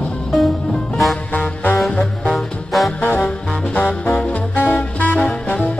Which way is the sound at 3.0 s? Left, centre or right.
Left.